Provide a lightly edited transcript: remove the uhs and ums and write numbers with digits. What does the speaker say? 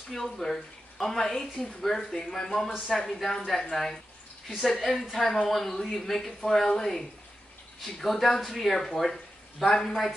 Spielberg. On my 18th birthday, my mama sat me down that night. She said anytime I want to leave, make it for LA. She'd go down to the airport, buy me my